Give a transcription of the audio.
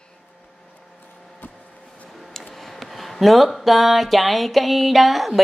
Nước chảy cây đá.